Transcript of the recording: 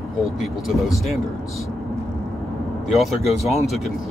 hold people to those standards. The author goes on to conclude.